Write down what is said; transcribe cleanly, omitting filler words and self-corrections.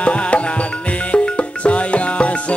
Suarane saya.